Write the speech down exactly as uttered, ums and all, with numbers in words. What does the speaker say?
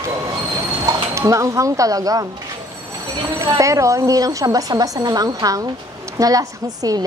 Maanghang talaga. Pero hindi lang siya basta-basta na maanghang na lasang sili.